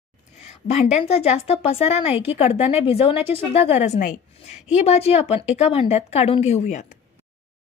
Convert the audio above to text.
भांड्यांचा जास्त पसारा नाही की कडधान्य भिजवण्याची सुद्धा गरज नाही. ही भाजी आपण एका भांड्यात काढून घेऊयात.